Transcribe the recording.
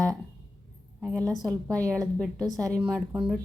ಹಾಗೆಲ್ಲ ಸ್ವಲ್ಪ ಎಳೆದ್ಬಿಟ್ಟು ಸರಿ ಮಾಡಿಕೊಂಡು.